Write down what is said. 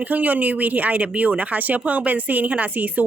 เครื่องยนต์ VVTi-W นะคะ เชื้อเพลิงเบนซินขนาด4สู